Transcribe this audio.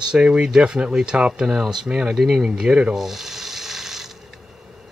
Say we definitely topped an ounce. Man, I didn't even get it all.